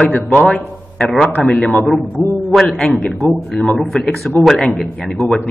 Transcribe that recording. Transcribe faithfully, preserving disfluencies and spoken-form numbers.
Divided by الرقم اللي مضروب جوه ال angle، جوه اللي مضروب في ال x جوه ال angle، يعني جوه.